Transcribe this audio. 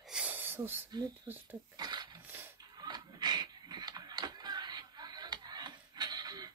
Soos net was ek.